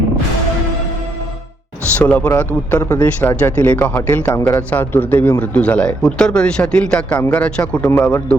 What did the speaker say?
सोलापुरात उत्तर प्रदेश राज्यातील एका हॉटेल कामगाराचा दुर्दैवी मृत्यू झालाय. उत्तर प्रदेशातील त्या कामगाराच्या कुटुंबावर.